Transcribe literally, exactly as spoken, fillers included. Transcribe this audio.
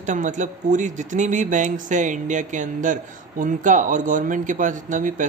मतलब पूरी जितनी भी बैंक्स है इंडिया के अंदर उनका और गवर्नमेंट के पास जितना भी पैसा।